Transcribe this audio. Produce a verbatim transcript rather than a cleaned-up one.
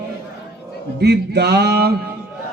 বিদ্যা।